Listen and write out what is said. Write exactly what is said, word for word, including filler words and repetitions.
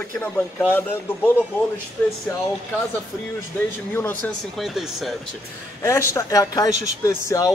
Aqui na bancada do Bolo Rolo Especial Casa Frios desde mil novecentos e cinquenta e sete. Esta é a caixa especial.